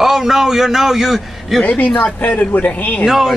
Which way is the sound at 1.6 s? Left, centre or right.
Left.